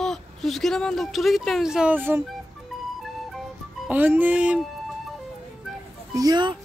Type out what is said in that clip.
Rüzgar, hemen doktora gitmemiz lazım. Annem. Ya.